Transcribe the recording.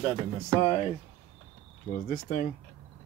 That on the side. Close this thing.